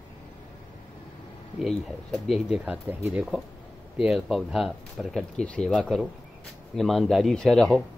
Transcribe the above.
यही है, सब यही दिखाते हैं कि देखो पेड़ पौधा, प्रकृति की सेवा करो, ईमानदारी से रहो।